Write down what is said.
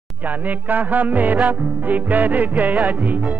जाने कहाँ मेरा जिगर गया जी।